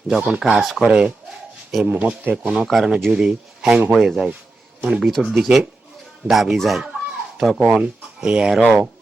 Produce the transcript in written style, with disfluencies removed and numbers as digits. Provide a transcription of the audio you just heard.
যখন কাজ করে, এই মুহূর্তে কোনো কারণে যদি হ্যাং হয়ে যায়, মানে ভিতর দিকে দাবি যায়, তখন এই অ্যারো।